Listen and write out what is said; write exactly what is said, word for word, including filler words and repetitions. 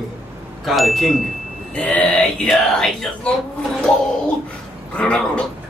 Kaale king. Laa ilaaha illa Allah.